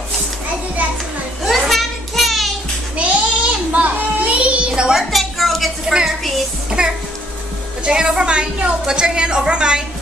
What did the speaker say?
I do that to my Who's having cake? Me. Me. You know what? Birthday girl gets the first piece. Come here. Put your hand over mine. Put your hand over mine.